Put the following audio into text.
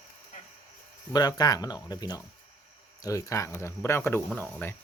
บ่ได้เอาก้างมันออกเลยพี่น้อง เอ้ย ก้างว่าซั่น บ่ได้เอากระดูกมันออกเลย